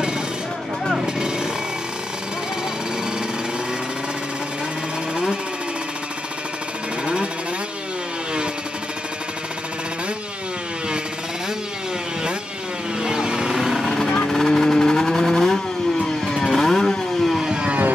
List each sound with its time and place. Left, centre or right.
0.9 s vehicle: centre
5.1 s sewing machine: centre
13.0 s vehicle: centre
13.8 s vehicle: centre
17.4 s vehicle: centre